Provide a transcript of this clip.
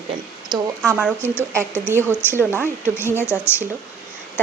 তো আমারও কিন্তু একটা দিয়ে হচ্ছিল না, একটু ভেঙে যাচ্ছিল।